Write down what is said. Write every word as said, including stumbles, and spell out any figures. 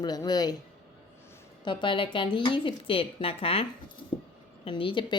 เหลืองเลย ต่อไปรายการที่ ยี่สิบเจ็ด นะคะ อันนี้จะเป็น